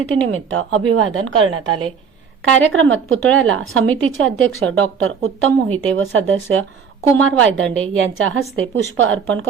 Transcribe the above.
निमित्त अभिवादन करण्यात आले. कार्यक्रमात पुतळ्याला समितीचे अध्यक्ष डॉक्टर उत्तम मोहिते व सदस्य कुमार वायदंडे यांच्या हस्ते पुष्प अर्पण.